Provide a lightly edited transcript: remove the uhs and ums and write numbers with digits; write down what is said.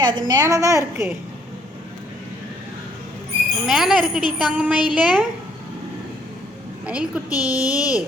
அது மேலே தான் இருக்குது, மேலே இருக்குடி தங்க மயில், மயில்குட்டி.